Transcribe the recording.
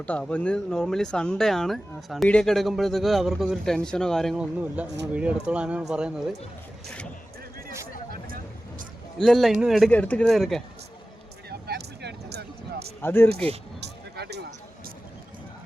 കേട്ടോ. അപ്പോൾ ഇന്ന് നോർമലി സൺഡേ ആണ്. വീഡിയോ ഒക്കെ എടുക്കുമ്പോഴത്തേക്ക് അവർക്കൊരു ടെൻഷനോ കാര്യങ്ങളോ ഒന്നുമില്ല. നിങ്ങൾ വീഡിയോ എടുത്തോളാനാണ് പറയുന്നത്. ഇല്ല ഇല്ല, இன்னும் எடுத்துக்கிட்டே இருக்கேன். அது இருக்கு.